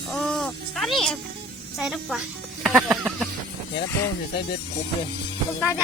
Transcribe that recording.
Oh, tani. Sai rok pa. Ya ka tong si sai bet kup le.